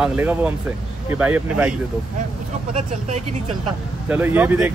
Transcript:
मांग लेगा वो हमसे कि भाई अपनी बाइक दे दो। उसको पता चलता है कि नहीं चलता। चलो ये भी देख।